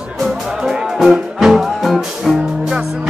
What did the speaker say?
Ca să